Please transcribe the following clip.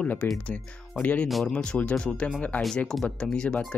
लपेट दें। और यार ये नॉर्मल सोल्जर्स होते हैं, मगर आइजैक को बदतमीजी से बात।